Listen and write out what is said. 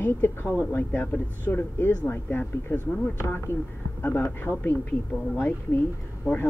Hate to call it like that, but it sort of is like that, because when we're talking about helping people like me or